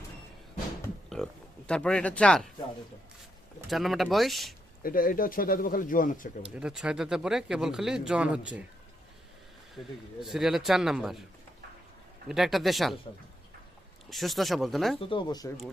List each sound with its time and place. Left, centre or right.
1.1 s speech: centre
3.7 s speech: centre
4.8 s speech: left
6.6 s speech: centre
9.7 s speech: centre
12.3 s speech: centre
14.1 s speech: centre
14.9 s speech: centre